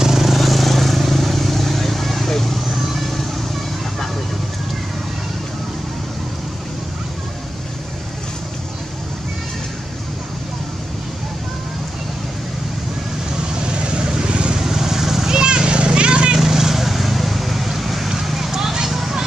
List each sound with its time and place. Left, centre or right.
0.0 s vehicle: centre
13.6 s vehicle: right
14.6 s vehicle: centre
15.3 s children playing: right
16.3 s vehicle: centre
18.2 s a sound: centre
18.5 s a sound: centre